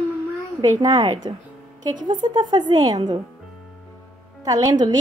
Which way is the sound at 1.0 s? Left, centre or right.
Right.